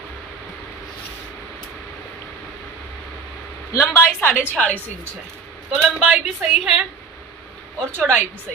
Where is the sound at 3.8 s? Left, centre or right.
Left.